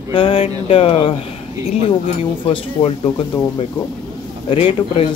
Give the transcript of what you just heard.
And ಇಲ್ಲಿ ಹೋಗಿ ನೀವು first of all token ತೊಗೊಬೇಕು. Rate price.